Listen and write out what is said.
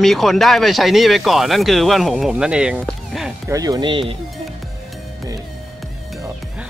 มีคนได้ไปใช้หนี้ไปก่อนนั่นคือเพื่อนของผมนั่นเอง ก็อยู่นี่ นี่ เดี๋ยว